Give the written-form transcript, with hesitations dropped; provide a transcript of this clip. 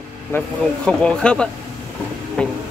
Nó không có khớp á. Mình.